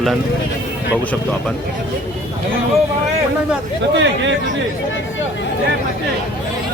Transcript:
बघू शकतो आपण.